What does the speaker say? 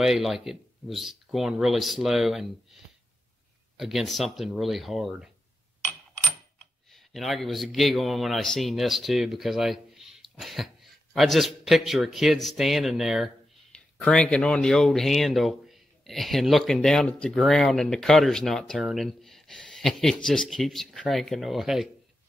Like it was going really slow and against something really hard. And I was giggling when I seen this too, because I just picture a kid standing there cranking on the old handle and looking down at the ground and the cutter's not turning. He just keeps cranking away.